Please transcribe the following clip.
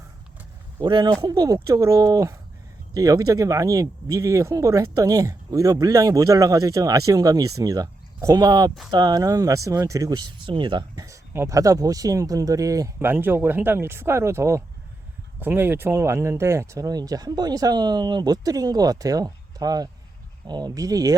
올해는 홍보 목적으로 여기저기 많이 미리 홍보를 했더니 오히려 물량이 모자라 가지고 좀 아쉬운 감이 있습니다. 고맙다는 말씀을 드리고 싶습니다. 받아보신 분들이 만족을 한다면 추가로 더 구매 요청을 왔는데 저는 이제 한 번 이상을 못 드린 것 같아요. 다 미리 예약.